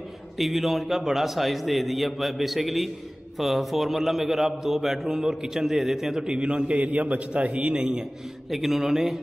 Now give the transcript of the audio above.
TV launch का बड़ा size दे दिया। बेसिकली 4 मरला में अगर आप 2 बेडरूम और किचन दे देते हैं तो टीवी लॉन्च का एरिया बचता ही नहीं है, लेकिन उन्होंने।